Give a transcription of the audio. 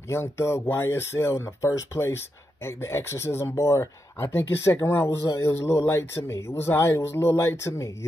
Young Thug YSL in the first place at the Exercism bar. I think his second round was a little light to me. It was all right. It was a little light to me.